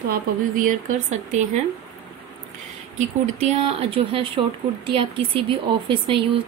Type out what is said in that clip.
तो आप अभी वियर कर सकते हैं। कि कुर्तियाँ जो है शॉर्ट कुर्ती आप किसी भी ऑफिस में यूज़।